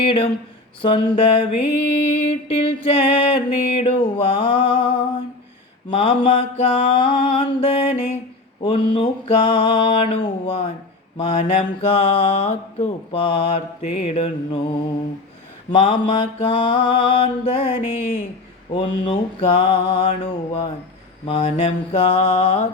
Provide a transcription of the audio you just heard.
സ്വന്ത വീട്ടിൽ ചേർന്നിടുവാൻ, മമകാന്തനെ ഒന്നു കാണുവാൻ മനം കാത്തു പാർത്തിടുന്നു. മമകാന്തനെ ഒന്നു കാണുവാൻ മനം.